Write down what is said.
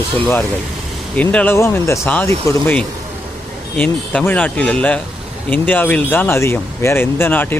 சொல்வார்கள். இன்றளவும் இந்த சாதி கொடுமை தமிழ்நாட்டில் அல்ல, இந்தியாவில் தான் அதிகம். வேறு எந்த நாட்டிலும்.